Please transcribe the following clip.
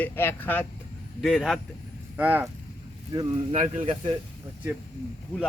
এক হাত 1.5 হাত, হ্যাঁ, নারকেল গাছে হচ্ছে ফুল।